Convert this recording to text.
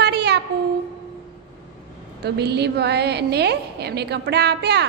કરી આપું. તો બિલ્લીને એમને કપડાં આપ્યા.